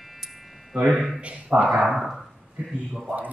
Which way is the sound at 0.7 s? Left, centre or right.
Right.